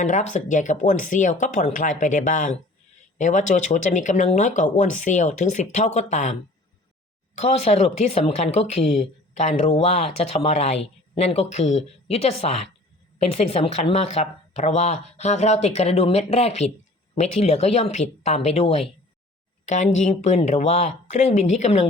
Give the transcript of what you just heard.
รับศึกใหญ่กับอ้วนเซียวก็ผ่อนคลายไปได้บ้าง แม้ว่าโจโฉจะมีกำลังน้อยกว่าอ้วนเซียวถึง10เท่าก็ตาม ข้อสรุปที่สำคัญก็คือ การรู้ว่าจะทำอะไร นั่นก็คือยุทธศาสตร์ เป็นสิ่งสำคัญมากครับ เพราะว่าหากเราติดกระดุมเม็ดแรกผิด เม็ดที่เหลือก็ย่อมผิดตามไปด้วย การยิงปืนหรือว่าเครื่องบินที่กำลัง